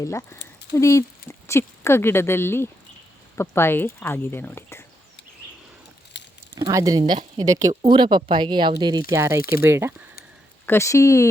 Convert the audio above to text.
ಇಲ್ಲ. ಇದು ಈ ಚಿಕ್ಕ ಗಿಡದಲ್ಲಿ ಪಪ್ಪಾಯಿ ಆಗಿದೆ ನೋಡಿ ಇದು. ಆದ್ದರಿಂದ ಇದಕ್ಕೆ ಊರ ಪಪ್ಪಾಯಿಗೆ ಯಾವುದೇ ರೀತಿಯ ಆರೈಕೆ ಬೇಡ. ಕಸಿ.